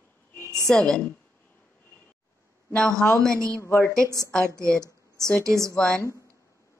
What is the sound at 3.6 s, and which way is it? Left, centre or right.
Speech, left.